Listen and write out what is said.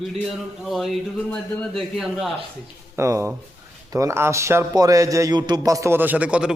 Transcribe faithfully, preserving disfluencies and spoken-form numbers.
ভিডিওর ইউটিউবের মাধ্যমে দেখি আমরা আসছি। ও, তখন আসার পরে যে ইউটিউব বাস্তবতার সাথে কতটুকু।